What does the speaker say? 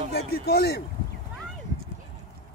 Call him.